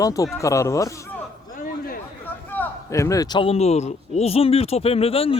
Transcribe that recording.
Top kararı var. Emre Çavundur. Uzun bir top Emre'den.